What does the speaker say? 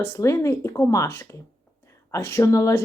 Рослини і комашки. А що належить